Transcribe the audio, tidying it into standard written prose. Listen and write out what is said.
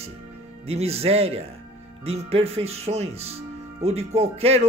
De miséria, de imperfeições ou de qualquer